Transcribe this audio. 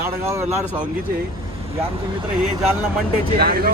लाडगाव लाड सावंगीचे. हे आमचे मित्र, हे जालना मंडेचे.